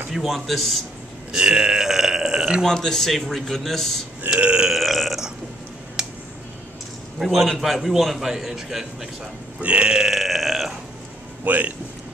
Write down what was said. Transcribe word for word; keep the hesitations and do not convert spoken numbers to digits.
If you want this, Yeah. if you want this savory goodness, Yeah. we won't invite. We won't invite H K next time. Yeah. Wait.